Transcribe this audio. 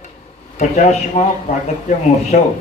50મા પ્રાગટ્ય મહોત્સવ.